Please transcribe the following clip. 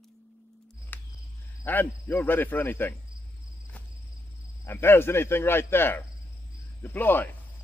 And you're ready for anything. And there's anything right there. Deploy.